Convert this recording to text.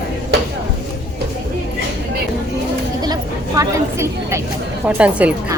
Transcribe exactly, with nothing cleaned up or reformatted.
ಇದೆಲ್ಲ cotton silk type. Cotton silk.